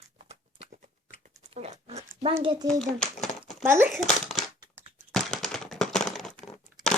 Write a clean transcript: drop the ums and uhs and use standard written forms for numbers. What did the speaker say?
Ben getirdim. Balık.